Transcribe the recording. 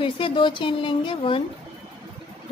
फिर से 2 चेन लेंगे, 1।